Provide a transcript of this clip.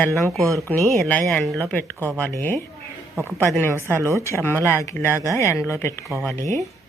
బెల్లం కోరుకుని ఇలా ఎండలో పెట్టుకోవాలి. ఒక 10 నిమిషాలు చెమ్మలాగిలాగా ఎండలో పెట్టుకోవాలి.